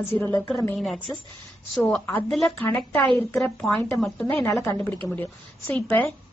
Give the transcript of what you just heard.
0ல இருக்கிற main axis. So அதுல connect ஆயிருக்கிற பாயிண்ட்டை மட்டும்தான் என்னால கண்டுபிடிக்க முடியும். ஸோ இப்போ